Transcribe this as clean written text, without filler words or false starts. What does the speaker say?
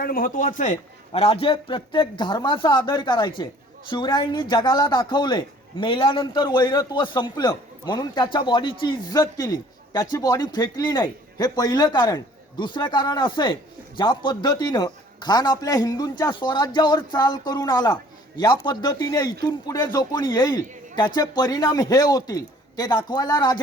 महत्वाचं आहे, राजे प्रत्येक धर्माचा आदर करायचे. शिवरायांनी जगाला दाखवले, मेल्यानंतर वैरत्व संपलं म्हणून त्याच्या बॉडीची इज्जत केली, त्याची बॉडी फेकली नाही. हे पहिलं कारण. दुसरं कारण असं आहे, ज्या पद्धतीनं खान आपल्या हिंदूंच्या स्वराज्यावर चाल करून आला, या पद्धतीने इथून पुढे जो कोणी येईल त्याचे परिणाम हे होतील, ते दाखवायला राजा.